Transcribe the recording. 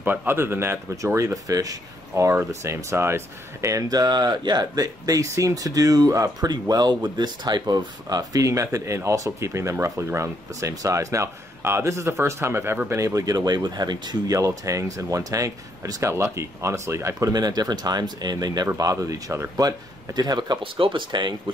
But other than that, the majority of the fish are the same size. And yeah, they seem to do pretty well with this type of feeding method and also keeping them roughly around the same size. Now, this is the first time I've ever been able to get away with having two yellow tangs in one tank. I just got lucky, honestly. I put them in at different times and they never bothered each other. But I did have a couple Scopas tangs, which